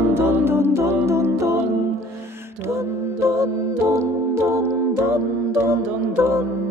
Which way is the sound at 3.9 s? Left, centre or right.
Right.